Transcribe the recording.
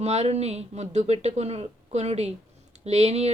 కుమారుని ముద్దు పెట్టుకొనుడి. లేని.